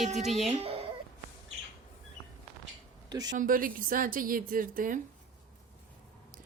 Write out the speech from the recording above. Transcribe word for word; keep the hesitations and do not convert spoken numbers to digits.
Yedireyim. Dur, şu an böyle güzelce yedirdim.